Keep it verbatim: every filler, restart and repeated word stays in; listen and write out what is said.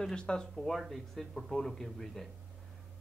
تاسو په ورډ، ایکسل، په ټولو کې ویلی.